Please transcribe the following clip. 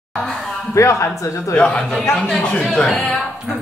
不要含着就对了。不要含着，吞进去，对。